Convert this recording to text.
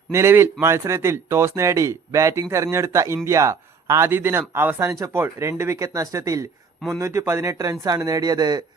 നിലവിൽ മത്സരത്തിൽ ടോസ് നേടി ബാറ്റിംഗ് തെരഞ്ഞെടുത്ത ഇന്ത്യ ആദ്യ ദിനം അവസാനിച്ചപ്പോൾ 2 വിക്കറ്റ് നഷ്ടത്തിൽ 318 റൺസാണ് നേടിയത്.